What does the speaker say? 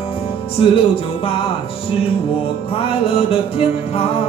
4698是我快乐的天堂。